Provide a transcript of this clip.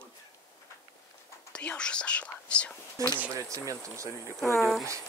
Да я уже зашла, все. Блять, цементом залили, подернуть.